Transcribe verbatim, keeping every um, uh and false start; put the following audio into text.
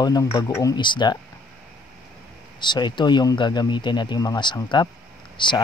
Ng bagoong isda. So ito yung gagamitin nating mga sangkap sa